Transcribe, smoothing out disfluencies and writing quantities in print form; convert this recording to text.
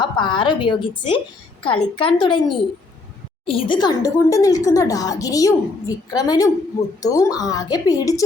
പാറ ഉപയോഗിച്ച് കളിക്കാൻ തുടങ്ങി. ഇത് കണ്ടുകൊണ്ട് നിൽക്കുന്ന ഡാകിനിയും വിക്രമനും മുത്തുവും ആകെ പേടിച്ചു.